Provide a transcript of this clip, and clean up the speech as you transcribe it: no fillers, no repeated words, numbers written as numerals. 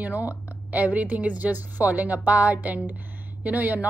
everything is just falling apart and you're not.